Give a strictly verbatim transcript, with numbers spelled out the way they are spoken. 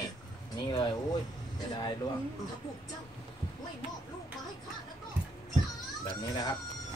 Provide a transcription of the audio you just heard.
นี่เลยอุ้ยจะได้ร่วง แบบนี้นะครับ